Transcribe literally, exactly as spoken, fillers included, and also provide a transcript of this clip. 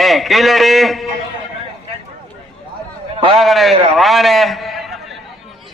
கீழடி மகாகண வீரன் வானே.